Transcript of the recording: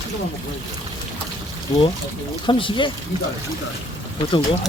뭐? 삼시개? 어떤 거?